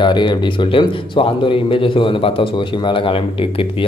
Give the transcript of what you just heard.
அப்படின்னு சொல்லிட்டு. ஸோ அந்த ஒரு இமேஜஸும் வந்து பார்த்தா சோஷியல் மேலே கிளம்பிட்டு இருக்குது.